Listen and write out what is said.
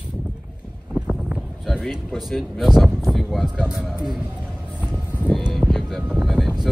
Shall we proceed? We have some few ones coming up. We give them a minute. So.